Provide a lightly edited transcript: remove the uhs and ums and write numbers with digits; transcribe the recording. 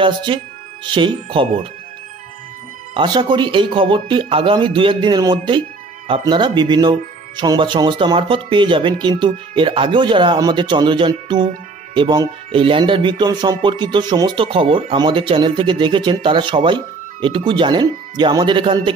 আসছে সেই খবর। আশা করি এই খবরটি আগামী দু একদিনের মধ্যেই আপনারা বিভিন্ন সংবাদ সংস্থা মারফত পেয়ে যাবেন। কিন্তু এর আগেও যারা আমাদের চন্দ্রযান 2 এবং এই ল্যান্ডার বিক্রম সম্পর্কিত সমস্ত খবর আমাদের চ্যানেল থেকে দেখেছেন, তারা সবাই এটুকু জানেন যে আমাদের এখান থেকে।